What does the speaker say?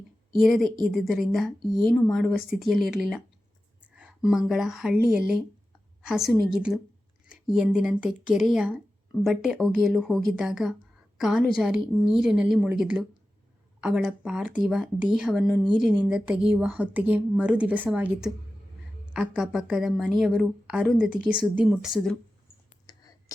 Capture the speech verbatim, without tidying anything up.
ಇರದೇ ಇದ್ದುದರಿಂದ ಏನೂ ಮಾಡುವ ಸ್ಥಿತಿಯಲ್ಲಿರಲಿಲ್ಲ. ಮಂಗಳ ಹಳ್ಳಿಯಲ್ಲೇ ಹಸುನೀಗಿದ್ಲು. ಎಂದಿನಂತೆ ಕೆರೆಯ ಬಟ್ಟೆ ಒಗೆಯಲು ಹೋಗಿದ್ದಾಗ ಕಾಲು ಜಾರಿ ನೀರಿನಲ್ಲಿ ಮುಳುಗಿದ್ಲು. ಅವಳ ಪಾರ್ಥಿವ ದೇಹವನ್ನು ನೀರಿನಿಂದ ತೆಗೆಯುವ ಹೊತ್ತಿಗೆ ಮರುದಿವಸವಾಗಿತ್ತು. ಅಕ್ಕಪಕ್ಕದ ಮನೆಯವರು ಅರುಂಧತಿಗೆ ಸುದ್ದಿ ಮುಟ್ಟಿಸಿದ್ರು.